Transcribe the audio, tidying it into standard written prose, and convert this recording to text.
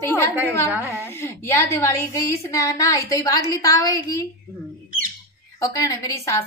तो या दिवाली गई, इसने ना आई तो इब अगली तो आवेगी। और कहना मेरी सास।